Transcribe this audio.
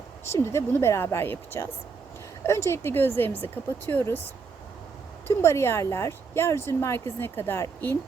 Şimdi de bunu beraber yapacağız. Öncelikle gözlerimizi kapatıyoruz. Tüm bariyerler yeryüzünün merkezine kadar in.